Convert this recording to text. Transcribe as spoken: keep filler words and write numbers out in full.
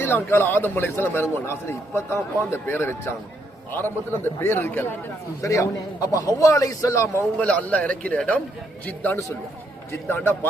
ஸ்ரீலங்கால ஆதம் அலைஹிஸ்ஸலாம் இறங்குவாங்க. நான் சொன்னேன், இப்பதான்ப்பா அந்த பேரை வச்சாங்க, ஆரம்பத்துல அந்த பேர் இருக்கல, சரியா? அப்ப ஹவ்வா அலைஹிஸ்ஸலாம் அவங்கள அல்லாஹ் இறக்கிற இடம் ஜித்தான்னு சொல்லுவாங்க. ஜித்தாண்டா.